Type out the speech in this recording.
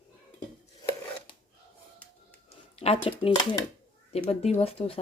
આ ચટણી છે તે બધી વસ્તુ.